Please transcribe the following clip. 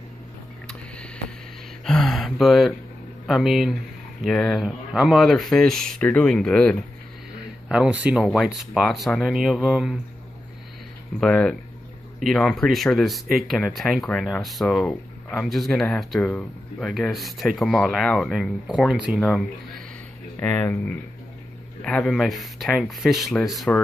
But I mean, yeah, I'm other fish, they're doing good. I don't see no white spots on any of them. But, you know, I'm pretty sure there's ick in a tank right now, so I'm just gonna have to, I guess, take them all out and quarantine them and having my tank fishless for